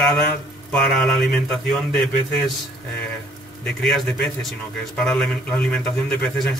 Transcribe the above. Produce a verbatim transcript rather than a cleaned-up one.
Para la alimentación de peces, eh, de crías de peces, sino que es para la alimentación de peces en